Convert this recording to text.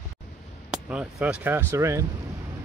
Right, first casts are in.